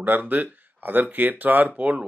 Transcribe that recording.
உணர்ந்து அதற்கேற்றாற் போல்.